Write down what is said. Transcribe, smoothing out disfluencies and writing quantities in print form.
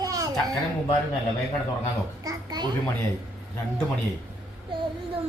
ചക്കര മുമ്പാരും നല്ല വേഗം കിടന്നുറങ്ങാൻ നോക്ക്. 1 മണിയായി, 2 മണിയായി.